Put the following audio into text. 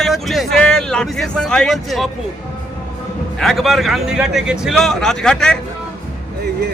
পুলিশের লাঠির size 6 foot. একবার গান্ধীঘাটে গেছিল, রাজঘাটে।